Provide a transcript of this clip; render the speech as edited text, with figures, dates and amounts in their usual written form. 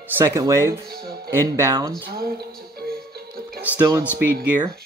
Second wave, inbound, still in speed gear.